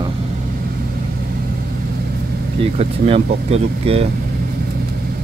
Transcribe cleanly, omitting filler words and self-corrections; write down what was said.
비 그치면 벗겨줄게.